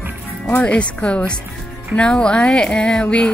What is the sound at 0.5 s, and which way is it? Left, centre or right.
Speech, left.